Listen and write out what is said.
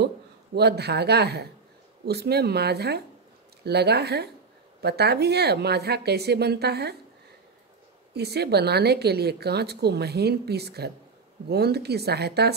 वह धागा है, उसमें मांझा लगा है। पता भी है मांझा कैसे बनता है? इसे बनाने के लिए कांच को महीन पीसकर गोंद की सहायता।